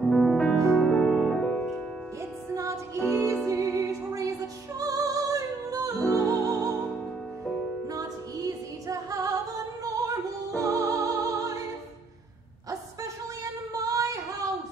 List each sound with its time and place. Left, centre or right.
0.0 s music: centre
2.5 s music: right
7.9 s music: right
13.8 s female singing: right